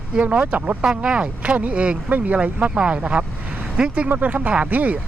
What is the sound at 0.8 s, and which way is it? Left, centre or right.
Speech, centre.